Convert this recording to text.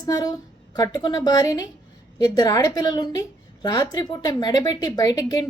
కట్టుకున్న భార్యని ఇద్దరు ఆడపిల్లలుండి రాత్రిపూట మెడబెట్టి బయటికి.